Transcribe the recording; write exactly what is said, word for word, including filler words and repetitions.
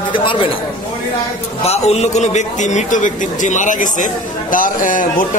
দিতে পারবে না, বা অন্য কোনো ব্যক্তি, মৃত ব্যক্তি যে মারা গেছে তার ভোটটা।